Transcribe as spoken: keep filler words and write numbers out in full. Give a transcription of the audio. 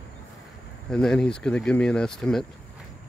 And then he's gonna give me an estimate.